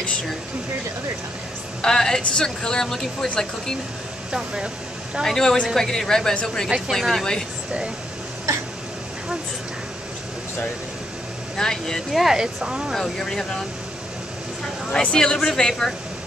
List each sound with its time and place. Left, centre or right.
1.8 s speech: centre
4.3 s speech: centre
5.2 s speech: centre
11.5 s speech: centre
12.1 s speech: centre
12.4 s speech: centre
12.9 s speech: centre
14.9 s speech: left